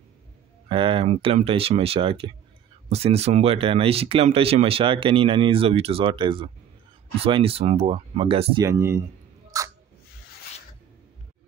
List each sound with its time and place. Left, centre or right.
0.7 s speech: right
8.6 s speech: centre
9.5 s a sound: centre